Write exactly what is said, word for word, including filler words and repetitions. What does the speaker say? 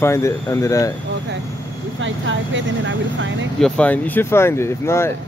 Find it under that. Okay. If I type it and then I will find it. You'll find. You should find it. If not,